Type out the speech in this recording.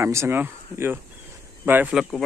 हामीसँग यो बायोफ्लकको।